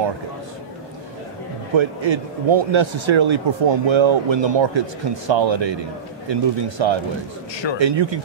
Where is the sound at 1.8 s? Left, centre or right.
Right.